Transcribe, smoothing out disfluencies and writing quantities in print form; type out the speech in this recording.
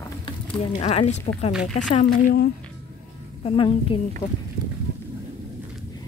Yan, aalis po kami. Kasama yung pamangkin ko.